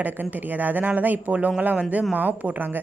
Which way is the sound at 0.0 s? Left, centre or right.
Right.